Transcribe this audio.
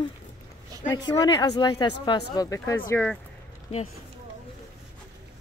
Like you want it as light as possible because you're, yes.